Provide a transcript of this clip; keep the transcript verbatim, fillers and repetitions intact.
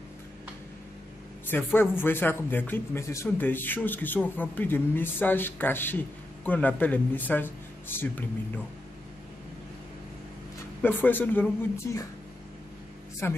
C'est vrai, vous voyez ça comme des clips, mais ce sont des choses qui sont remplies de messages cachés qu'on appelle les messages subliminaux. Mais frères et sœurs, nous allons vous dire, ça.